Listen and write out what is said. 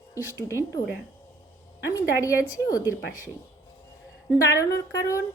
Student ওরা। আমি দাঁড়িয়ে আছি ওদের পাশেই। দাঁড়ানোর কারণ।